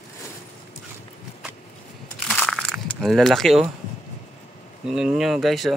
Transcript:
Ang lalaki oh. Tingnan nyo guys oh.